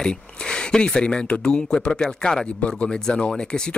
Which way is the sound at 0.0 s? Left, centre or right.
Centre.